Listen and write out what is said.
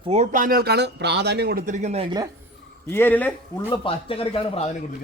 Fruit പ്ലാന്റുകൾക്കാണ് പ്രാധാന്യം കൊടുത്തിരിക്കുന്നതെങ്കിൽ ഈ ഏരിയയിലെ ഫുള്ള് പച്ചക്കറിക്കാണ് പ്രാധാന്യം കൊടുത്തിരിക്കുന്നത്.